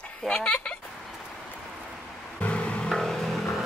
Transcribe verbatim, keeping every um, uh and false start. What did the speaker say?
Yeah.